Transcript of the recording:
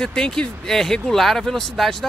Você tem que regular a velocidade da